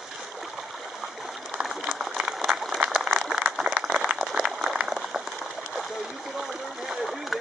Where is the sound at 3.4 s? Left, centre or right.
Right.